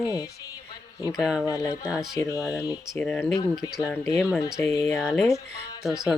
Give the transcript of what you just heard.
ఇంకా వాళ్ళైతే ఆశీర్వాదం ఇచ్చిరండి. ఇంక ఇట్లాంటివి మంచిగా చేయాలి.